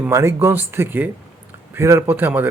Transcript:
মানিকগঞ্জ থেকে ফেরার পথে আমাদের।